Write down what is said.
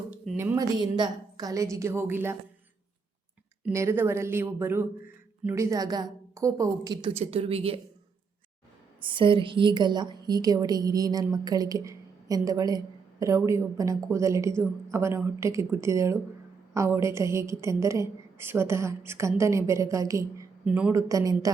ನೆಮ್ಮದಿಯಿಂದ ಕಾಲೇಜಿಗೆ ಹೋಗಿಲ್ಲ. ನೆರೆದವರಲ್ಲಿ ಒಬ್ಬರು ನುಡಿದಾಗ ಕೋಪ ಉಕ್ಕಿತು ಚತುರ್ವಿಗೆ. ಸರ್ ಹೀಗಲ್ಲ, ಹೀಗೆ ಹೊಡೀರಿ ನನ್ ಮಕ್ಕಳಿಗೆ ಎಂದವಳೇ ರೌಡಿಯೊಬ್ಬನ ಕೂದಲಿಡಿದು ಅವನ ಹೊಟ್ಟೆಗೆ ಗುದ್ದಿದಳು. ಆ ಹೊಡೆತ ಹೇಗಿತ್ತೆಂದರೆ ಸ್ವತಃ ಸ್ಕಂದನೇ ಬೆರಗಾಗಿ ನೋಡುತ್ತ ನಿಂತ.